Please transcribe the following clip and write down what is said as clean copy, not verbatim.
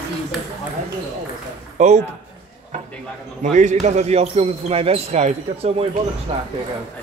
Oh. Maurice, ik dacht dat hij al filmde voor mijn wedstrijd. Ik had zo'n mooie ballen geslagen tegen hem.